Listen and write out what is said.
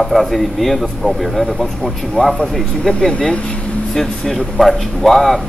Trazer emendas para Uberlândia, vamos continuar a fazer isso, independente se ele seja do partido A,